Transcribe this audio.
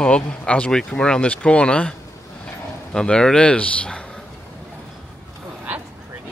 Pub as we come around this corner, and there it is. Oh, that's pretty.